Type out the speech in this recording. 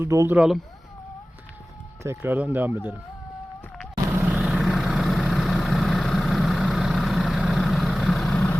Dolduralım. Tekrardan devam edelim.